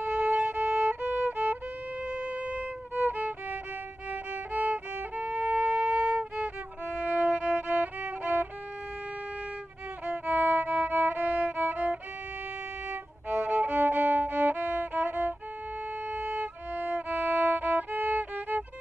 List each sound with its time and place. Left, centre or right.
0.0 s violin: right
2.0 s violin: right
3.2 s music: right
4.1 s violin: right
7.3 s music: right
10.0 s music: right
13.3 s music: right
14.6 s music: right
15.0 s violin: right
16.7 s violin: right
17.1 s music: right